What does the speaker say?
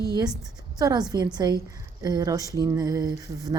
Jest coraz więcej roślin w